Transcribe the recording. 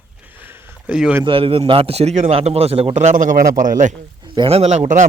അയ്യോ, എന്തായാലും ഇത് ശരിക്കും ഒരു നാട്ടിൻ പ്രദേശമല്ലേ, കുട്ടനാടെന്നൊക്കെ വേണേൽ പറയാം അല്ലേ? വേണമെന്നല്ല, കുട്ടനാട്.